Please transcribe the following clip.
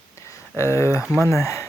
У мене.